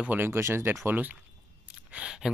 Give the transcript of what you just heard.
Following questions that follows.